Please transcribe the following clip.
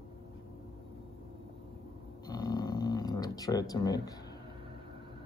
We'll try to make.